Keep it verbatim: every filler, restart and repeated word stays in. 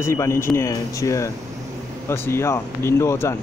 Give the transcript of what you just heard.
这是一百零七年七月二十一号，麟洛站。